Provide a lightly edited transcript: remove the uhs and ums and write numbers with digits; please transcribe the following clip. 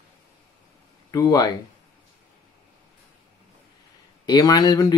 2y, a minus b into.